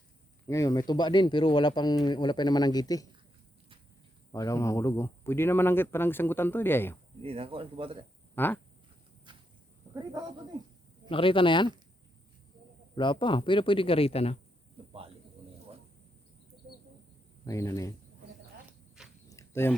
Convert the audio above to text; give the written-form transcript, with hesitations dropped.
Ngayon, may tuba din pero wala pa naman ang giti. Wala akong mahulog oh. Pwede naman ang panang sanggutan to di ay. Hindi na ako ang bata. Ha? Nakarita ko to ni. Nakarita na yan? Wala pa. Pero pwede karita na. Napali ko na yan. Ayun na yan. Ito yung